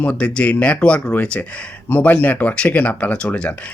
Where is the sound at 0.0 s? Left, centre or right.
Left.